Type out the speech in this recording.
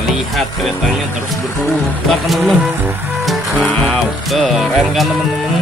Lihat keretanya terus berputar teman-teman. Wow, keren kan teman-teman.